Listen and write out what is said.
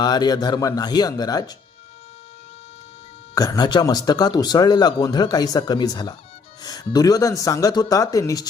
आर्यधर्म नाही अंगराज. कर्णाच्या मस्तकात उसळलेला गोंधळ काहीसा कमी झाला. दुर्योधन सांगत होता ते निश्चित.